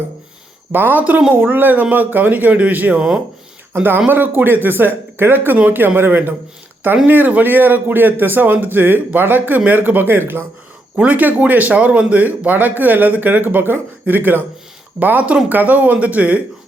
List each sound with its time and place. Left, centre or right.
0.7 s speech: right
4.1 s speech: right
10.9 s speech: right